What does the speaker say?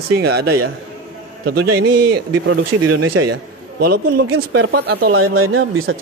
Sih nggak ada ya. Tentunya ini diproduksi di Indonesia ya. Walaupun mungkin spare part atau lain-lainnya bisa.